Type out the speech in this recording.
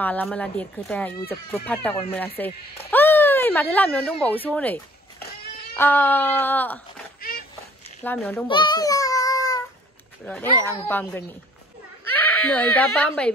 माला माला देरखोथाय आयु, जेबो फात्ताखौनो मोनासै। ओइ माथो लामायावनो दंबावोसो हनै, लामायावनो दंबावोसो। र' दे आं बामगोरनि। नै दा बामबाय।